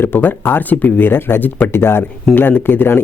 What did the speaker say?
இருப்பவர் RCB வீரர் ரஜத் பட்டிதார். இங்கிலாந்துக்கு எதிரான